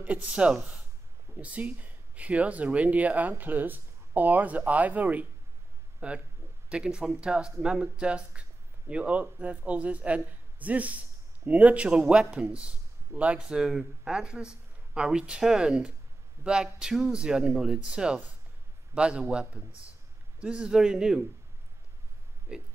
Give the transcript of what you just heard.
Itself. You see here the reindeer antlers or the ivory taken from tusk, mammoth tusk. You all have all this, and these natural weapons like the antlers are returned back to the animal itself by the weapons. This is very new.